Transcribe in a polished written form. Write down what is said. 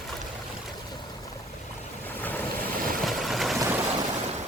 (no speech)